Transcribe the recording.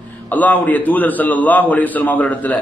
அல்லாஹ்வுடைய தூதர் ஸல்லல்லாஹு அலைஹி வஸல்லம் அவர்களிடத்துல.